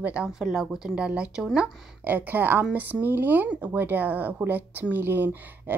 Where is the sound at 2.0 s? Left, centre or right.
Right.